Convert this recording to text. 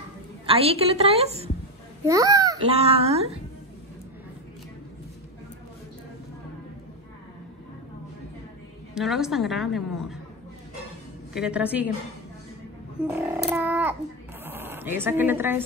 ¿Ahí qué letra es? La. La A. No lo hagas tan grande, amor. ¿Qué letra sigue? Ra. ¿Esa qué letra es?